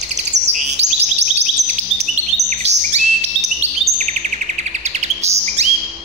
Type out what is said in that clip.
(no speech)